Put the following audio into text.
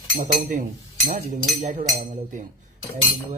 မသုံးသင့်ဘူးနော်။ဒီလိုမျိုးရိုက်ထုတ်တာတော့မလုပ်သင့်ဘူး။အဲဒီလိုမျိုး။